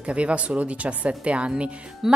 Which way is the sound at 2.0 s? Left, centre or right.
Centre.